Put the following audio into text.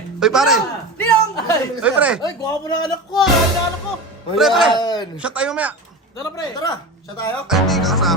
Uy, pare! Ninong! Uy, pre! Ay, gwapo ng anak ko ah! Ay, anak ko! Pre, pre! Shot tayo mamaya. Tara, pre! Tara, siya tayo. Ay, hindi ka kasama.